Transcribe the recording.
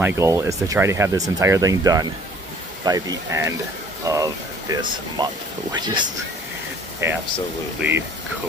My goal is to try to have this entire thing done by the end of this month, which is absolutely